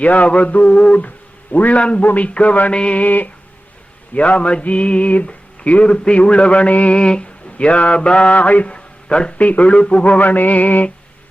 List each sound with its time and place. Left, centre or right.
0.0 s music: left
2.7 s a sound: left
3.0 s music: left
4.1 s music: left
10.2 s music: left